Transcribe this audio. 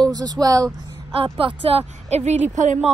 Goals as well, but it really put him on.